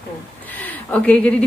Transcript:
Oke, jadi di